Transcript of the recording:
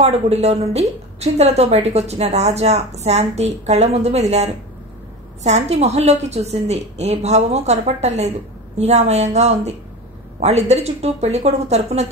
గుడిలో నుండి అక్షింతలతో బయటకొచ్చిన రాజా, శాంతి కళ్ల ముందు మెదిలారు. శాంతి మొహంలోకి చూసింది. ఏ భావమో కనపట్టలేదు. నిరామయంగా ఉంది. వాళ్ళిద్దరి చుట్టూ పెళ్లికొడుకు తరపున